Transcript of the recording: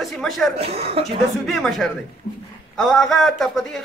داسې مشر چې د صوبې مشر دی او هغه ته په دې.